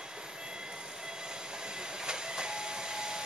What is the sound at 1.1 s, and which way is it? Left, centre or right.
Train, right.